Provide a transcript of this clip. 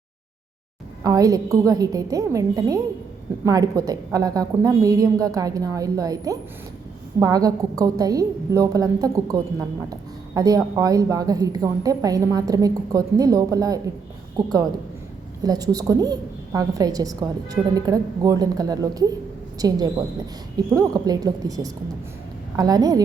Oil ఎక్కువగా heat అయితే వెంటనే మాడిపోతాయి. అలా కాకుండా మీడియంగా కాగిన ఆయిల్లో అయితే బాగా కుక్ అవుతాయి, లోపలంతా కుక్ అవుతుంది అనమాట. అదే ఆయిల్ బాగా హీట్గా ఉంటే పైన మాత్రమే కుక్ అవుతుంది, లోపల కుక్ అవ్వదు. ఇలా చూసుకొని బాగా ఫ్రై చేసుకోవాలి. చూడండి, ఇక్కడ గోల్డెన్ కలర్లోకి చేంజ్ అయిపోతుంది. ఇప్పుడు ఒక ప్లేట్లోకి తీసేసుకుందాం. అలానే.